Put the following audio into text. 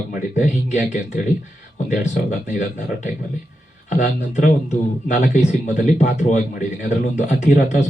ಮಾಡಿದ್ದೆ, ಹಿಂಗೆ ಯಾಕೆ ಅಂತೇಳಿ ಒಂದು 2015-16 ಟೈಮಲ್ಲಿ. ಅದಾದ ನಂತರ ಒಂದು ನಾಲ್ಕೈದು ಸಿನಿಮಾದಲ್ಲಿ ಪಾತ್ರವಾಗಿ ಮಾಡಿದ್ದೀನಿ. ಅದರಲ್ಲಿ ಒಂದು ಅತಿರಥ.